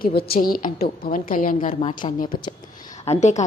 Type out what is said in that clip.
వచ్చేయి అంటూ పవన్ కళ్యాణ్ గారు మాట్లాడిన నేపథ్యం. అంతేకాదు.